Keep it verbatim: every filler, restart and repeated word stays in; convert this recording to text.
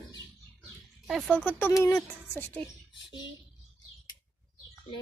Ai făcut un minut, să știi. Și.